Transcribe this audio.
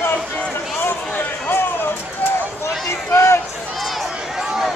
Defense!